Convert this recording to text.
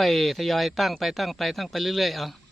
อยๆทยอยตั้งไปตั้งไปตั้งไปเรื่อยๆเอา